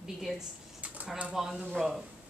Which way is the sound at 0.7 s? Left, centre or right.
Right.